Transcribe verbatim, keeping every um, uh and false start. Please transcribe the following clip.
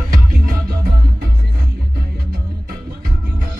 You a go back, say see your mouth. You a